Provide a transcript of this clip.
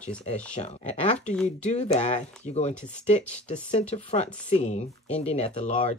As shown. And after you do that, you're going to stitch the center front seam ending at the large